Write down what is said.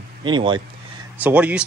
Anyway, so what are you